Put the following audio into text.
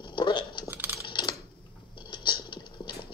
Correct.